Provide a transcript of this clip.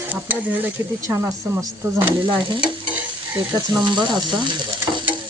आपलं धिरडं किती छान असं मस्त झालेलं आहे, एकच नंबर असं.